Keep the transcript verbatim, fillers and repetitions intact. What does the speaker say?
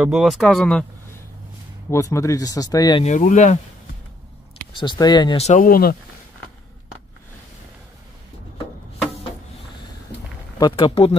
Было сказано. Вот смотрите, состояние руля, состояние салона, подкапотное.